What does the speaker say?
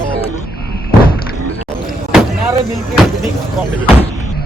NRI milk.